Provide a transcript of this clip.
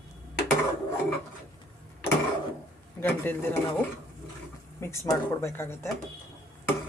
ಗಂಟೆ ಇಲ್ದಿರ ನಾವು ಮಿಕ್ಸ್ ಮಾಡಿಕೊಡ್ಬೇಕಾಗತ್ತೆ.